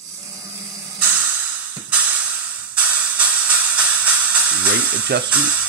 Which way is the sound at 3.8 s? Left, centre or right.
Centre.